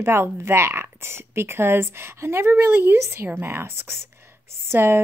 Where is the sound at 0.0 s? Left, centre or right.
Right.